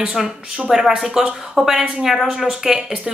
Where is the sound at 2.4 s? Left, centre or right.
Centre.